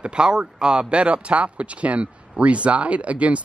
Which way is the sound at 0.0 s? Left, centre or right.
Right.